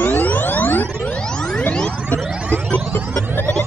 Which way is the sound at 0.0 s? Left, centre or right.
Left.